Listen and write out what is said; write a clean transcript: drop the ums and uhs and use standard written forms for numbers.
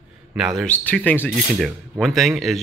Now there's two things that you can do. One thing is